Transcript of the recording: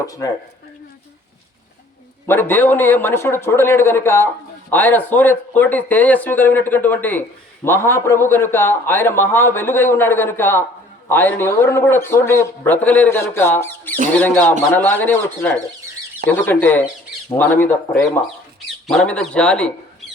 వచ్చినాడు. మరి దేవుని ఏ మనుషుడు చూడలేడు గనుక, ఆయన సూర్య కోటి తేజస్వి కలిగినటువంటి మహాప్రభు కనుక, ఆయన మహా వెలుగై ఉన్నాడు కనుక, ఆయనను ఎవరిని కూడా చూడి బ్రతకలేరు కనుక ఈ విధంగా మనలాగానే వచ్చినాడు. ఎందుకంటే మన మీద ప్రేమ, మన మీద జాలి.